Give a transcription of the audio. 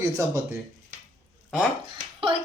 चपाती हा.